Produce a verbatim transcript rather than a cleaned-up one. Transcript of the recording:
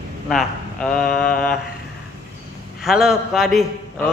Nah, eh, halo Ko Adi.